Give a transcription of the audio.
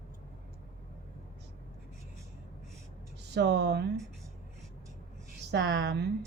สอง สาม